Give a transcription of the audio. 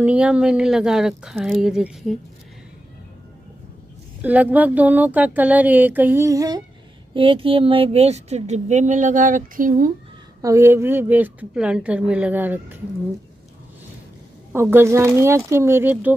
मैंने लगा रखा है, ये देखिए लगभग दोनों का कलर एक ही है। एक ये मैं बेस्ट डिब्बे में लगा रखी हूँ और ये भी बेस्ट प्लांटर में लगा रखी हूँ। और गजानिया के मेरे दो